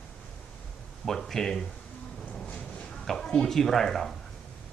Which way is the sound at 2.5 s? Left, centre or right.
Centre.